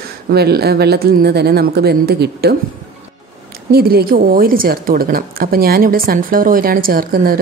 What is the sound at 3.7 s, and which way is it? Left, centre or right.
Speech, right.